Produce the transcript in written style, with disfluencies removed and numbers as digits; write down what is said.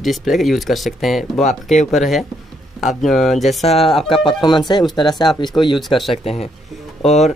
Display use कर सकते हैं, वो आपके ऊपर है। आप जैसा आपका परफॉर्मेंस है उस तरह से आप इसको यूज़ कर सकते हैं। और।